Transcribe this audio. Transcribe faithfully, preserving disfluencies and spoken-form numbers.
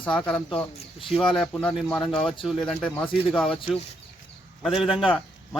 సహకారంతో శివాలయ పునర్నిర్మాణం కావచ్చు, లేదంటే మసీదు కావచ్చు, అదేవిధంగా.